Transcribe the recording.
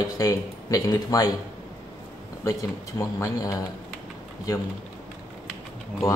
ផ្សេងអ្នកជំងឺថ្មីដូចជាឈ្មោះមិញយឹម។